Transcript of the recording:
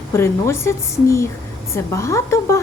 Приносять сніг. Це багато-багато.